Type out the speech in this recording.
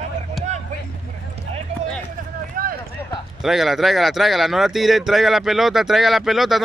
Tráigala, tráigala, tráigala, no la tiren, traiga la pelota, traiga la pelota. No.